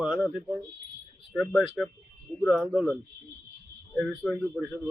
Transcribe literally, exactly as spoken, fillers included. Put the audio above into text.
આનાથી પણ step by step ઉગ્ર આંદોલન એ વિશ્વ હિન્દુ પરિષદ.